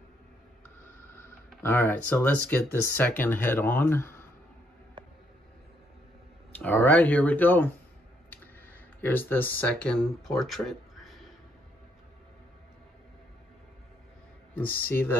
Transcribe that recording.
All right, so let's get this second head on. All right, here we go. Here's the second portrait. You can see the